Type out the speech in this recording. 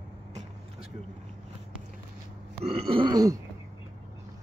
Excuse me.